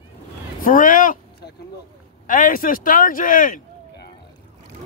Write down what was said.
For real? Hey, it's a sturgeon.